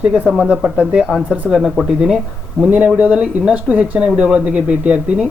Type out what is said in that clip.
ಸಂಬಂಧಪಟ್ಟಂತೆ ಆನ್ಸರ್ಸ್ಗಳನ್ನು ಕೊಟ್ಟಿದ್ದೀನಿ. ಮುಂದಿನ ವಿಡಿಯೋದಲ್ಲಿ ಇನ್ನಷ್ಟು ಹೆಚ್ಚಿನ ವಿಡಿಯೋಗಳೊಂದಿಗೆ ಭೇಟಿಯಾಗ್ತೀನಿ.